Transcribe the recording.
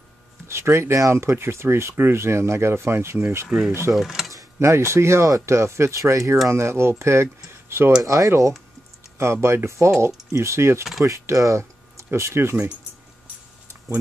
Straight down, put your three screws in. I got to find some new screws. So now you see how it fits right here on that little peg. So at idle, by default, you see it's pushed, excuse me, when